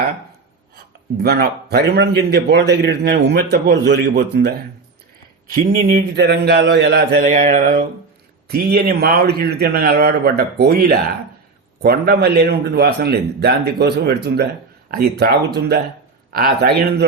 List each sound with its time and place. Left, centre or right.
1.1 s a man's voice: right